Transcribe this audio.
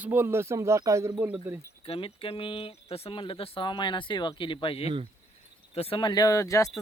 बोललं समजा काय जर बोललं तरी. कमीत कमी तसं म्हणलं तर 6 महिना सेवा केली पाहिजे. तसं म्हणल्यावर जास्त.